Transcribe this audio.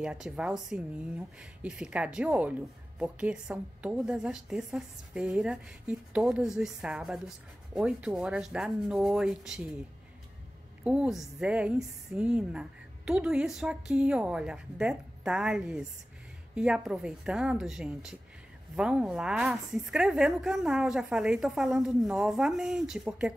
Ativar o sininho e ficar de olho, porque são todas as terças-feiras e todos os sábados, 8 horas da noite. O Zé ensina tudo isso aqui, olha, detalhes. E aproveitando, gente, vão lá se inscrever no canal. Já falei, tô falando novamente, porque